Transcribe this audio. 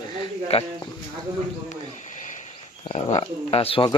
का स्वागत.